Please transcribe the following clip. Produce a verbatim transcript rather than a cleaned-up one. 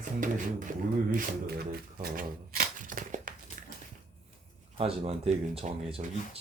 상대로 뭘 들어야 될까? 하지만 덱은 정해져 있지.